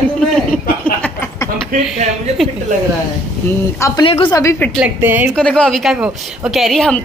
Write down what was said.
हम फिट हैं, मुझे फिट लग रहा है। अपने को सभी फिट लगते हैं। इसको देखो अविका को, वो कह रही है हम।